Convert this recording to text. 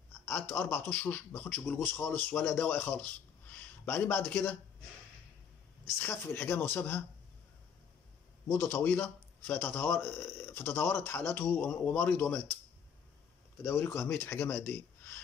قعدت 4 أشهر ما ياخدش جلوكوز خالص ولا دواء خالص. بعدين بعد كده استخف بالحجامه وسابها مده طويلة، فتدهورت حالته ومرض ومات. فده يوريكم أهمية الحجامة قد إيه.